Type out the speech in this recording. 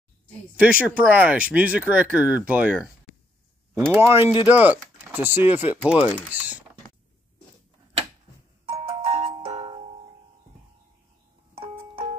Fisher-Price music record player. Wind it up to see if it plays.